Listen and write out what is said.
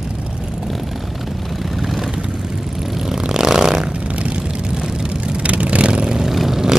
(no speech)